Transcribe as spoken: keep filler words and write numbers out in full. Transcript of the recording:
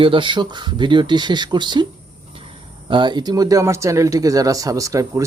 প্রিয় দর্শক, ভিডিওটি শেষ করছি। ইতিমধ্যে আমার চ্যানেলটিকে যারা সাবস্ক্রাইব করে